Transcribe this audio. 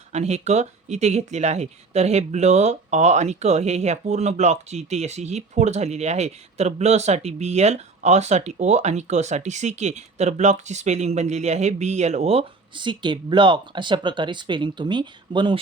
आणि हे क इथे घेतलेलं आहे. तर हे ब्ल, अ आणि क हे ह्या पूर्ण ब्लॉकची इथे अशी ही फोड झालेली आहे. तर ब्लसाठी BL, असाठी ओ आणि क साठी CK. तर ब्लॉकची स्पेलिंग बनलेली आहे BLOCK, block. अशा प्रकारे स्पेलिंग तुम्ही बनवू.